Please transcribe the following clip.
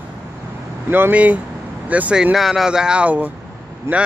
You know what I mean? Let's say $9 an hour.